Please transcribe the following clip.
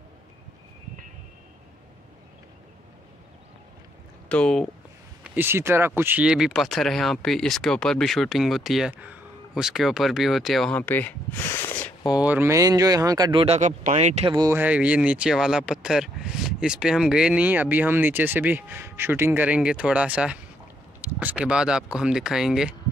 तो इसी तरह कुछ ये भी पत्थर है यहाँ पे, इसके ऊपर भी शूटिंग होती है, उसके ऊपर भी होती है वहाँ पे। और मेन जो यहाँ का डोडा का पॉइंट है वो है ये नीचे वाला पत्थर, इस पे हम गए नहीं, अभी हम नीचे से भी शूटिंग करेंगे थोड़ा सा, उसके बाद आपको हम दिखाएंगे।